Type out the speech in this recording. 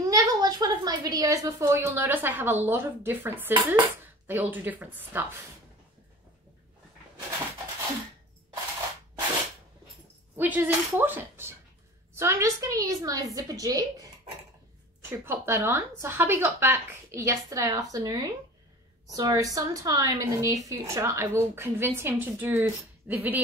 Never watched one of my videos before, you'll notice I have a lot of different scissors. They all do different stuff, which is important. So I'm just going to use my Zipperjig to pop that on. So hubby got back yesterday afternoon. So sometime in the near future, I will convince him to do the video.